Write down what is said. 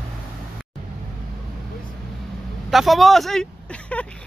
Tá famoso, hein?